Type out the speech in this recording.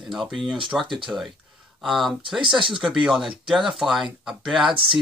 And I'll be your instructor today. Today's session is going to be on identifying a bad